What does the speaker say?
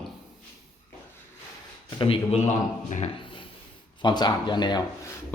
แล้วก็มีกระเบื้องร่อนนะฮะ ความสะอาดยาแนว